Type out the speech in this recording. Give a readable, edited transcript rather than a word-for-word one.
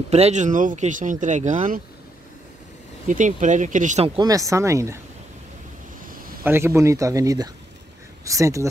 Prédios novos que eles estão entregando. E tem prédio que eles estão começando ainda. Olha que bonita a avenida. O centro da